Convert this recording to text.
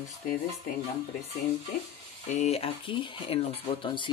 Ustedes tengan presente aquí en los botoncitos.